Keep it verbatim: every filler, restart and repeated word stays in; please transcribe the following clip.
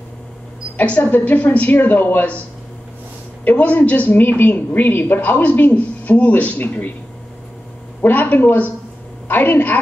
Except the difference here, though, was it wasn't just me being greedy, but I was being foolishly greedy. What happened was I didn't